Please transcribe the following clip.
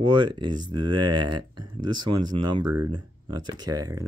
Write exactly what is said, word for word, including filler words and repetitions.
What is that? This one's numbered. That's a cat hair.